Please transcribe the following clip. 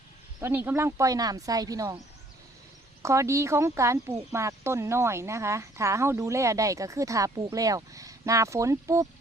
ตอนนี้กำลังปล่อยน้ำใส่พี่น้อง ข้อดีของการปลูกหมากต้นน้อยนะคะถ้าเฮาดูแลได้ก็คือถ้าปลูกแล้วหน้าฝนปุ๊บ